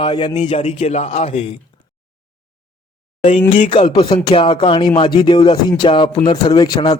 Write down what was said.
यांनी जारी केला आहे. लैंगिक अल्पसंख्याक आणि माजी देवदासींच्या पुनर्सर्वेक्षणात.